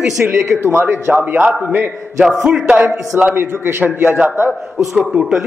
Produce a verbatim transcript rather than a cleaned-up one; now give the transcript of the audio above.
इसीलिए कि तुम्हारे जामियात में जब फुल टाइम इस्लामी एजुकेशन दिया जाता है, उसको टोटली।